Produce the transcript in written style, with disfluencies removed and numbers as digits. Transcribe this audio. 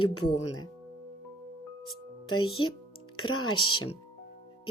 Любовне стає кращим.